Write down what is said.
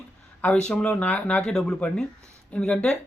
ఆ విషయంలో నాకే డబ్బులు పడినాయి. ఎందుకంటే.